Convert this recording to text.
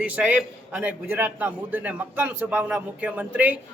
સાહેબ અને ગુજરાતના મુદ અને મક્કમ સ્વભાવના મુખ્યમંત્રી.